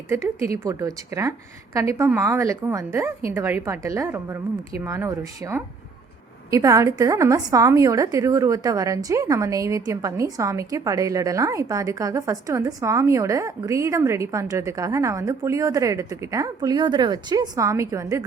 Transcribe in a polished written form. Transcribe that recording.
எடுத்துட்டு திரி போட்டு வச்சுக்கிறேன். கண்டிப்பாக மாவிளக்கும் வந்து இந்த வழிபாட்டில் ரொம்ப ரொம்ப முக்கியமான ஒரு விஷயம். இப்போ அடுத்ததான் நம்ம சுவாமியோட திருவுருவத்தை வரைஞ்சி நம்ம நெய்வேத்தியம் பண்ணி சுவாமிக்கு படையலிடலாம். இப்போ அதுக்காக ஃபஸ்ட்டு வந்து சுவாமியோட கிரீடம் ரெடி பண்ணுறதுக்காக நான் வந்து புளியோதரை எடுத்துக்கிட்டேன். புளியோதரை வச்சு சுவாமிக்கு வந்து